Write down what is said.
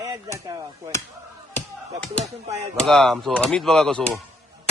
बघा आमचो अमित बघा कसो.